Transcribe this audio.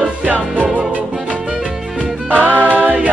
Doce amor. Ai,